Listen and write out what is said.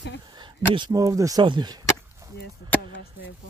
Mi smo ovde sadili. Jeste, to je baš lepo.